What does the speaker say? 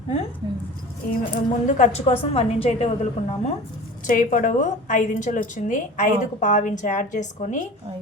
ఈ ముందు ఖర్చు కోసం 1 ఇంచ్ అయితే వదులుకున్నాము. చేయి పొడవు 5 ఇంచులు వచ్చింది. 5కు పావు ఇంచు యాడ్ చేసుకొని.